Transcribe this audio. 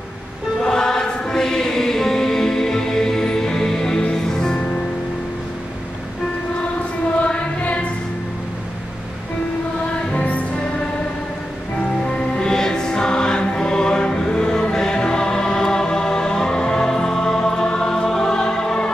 But please don't forget it's time for moving on.